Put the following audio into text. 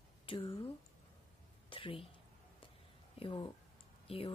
2, 3। यो।